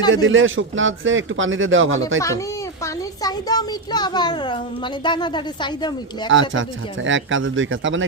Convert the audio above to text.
দিলে শুকনা আছে, একটু পানিতে দেওয়া ভালো, তাই তো? পানির চাহিদাও মিটলো, আবার মানে দানাদারের চাহিদাও মিটলো। আচ্ছা আচ্ছা আচ্ছা, এক কাজে দুই কাজ, তার মানে।